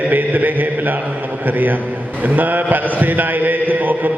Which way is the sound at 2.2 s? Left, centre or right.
Right.